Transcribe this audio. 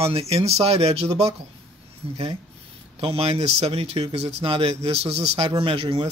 On the inside edge of the buckle. Okay, don't mind this 72 because it's not it. This is the side we're measuring with.